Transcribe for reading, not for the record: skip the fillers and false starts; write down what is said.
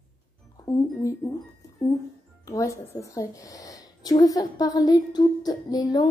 Où, oui, où, où. Ouais, ça serait. Tu préfères parler toutes les langues?